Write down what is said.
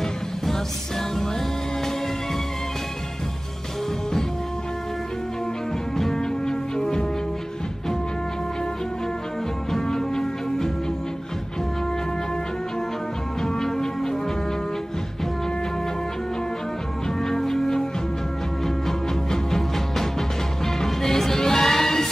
Of somewhere. There's a land.